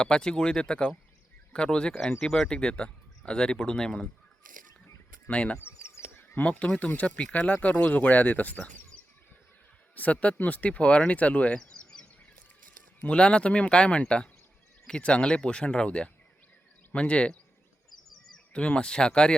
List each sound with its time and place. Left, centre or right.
0.0 s speech: centre
5.3 s speech: left
5.5 s a sound: left
6.4 s speech: left
9.9 s speech: left
13.1 s speech: centre
18.5 s speech: left